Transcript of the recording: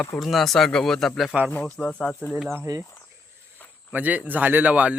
पूर्ण असा गवत आपल्या फार्म हाऊसला साचलेला आहे, म्हणजे झालेला वाढले.